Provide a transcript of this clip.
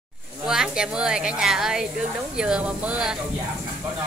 Quá trời mưa rồi cả nhà ơi, đương đúng vừa mà mưa.